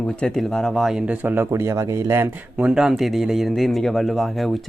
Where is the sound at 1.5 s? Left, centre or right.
Right.